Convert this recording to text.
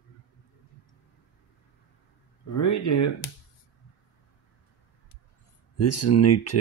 Redo. This is a new